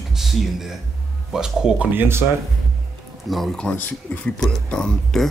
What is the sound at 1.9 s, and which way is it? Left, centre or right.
Speech, right.